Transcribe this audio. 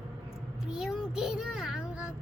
비행기는 안.